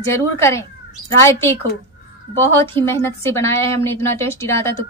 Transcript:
जरूर करें रायते को। बहुत ही मेहनत से बनाया है हमने, इतना टेस्टी रायता, तो।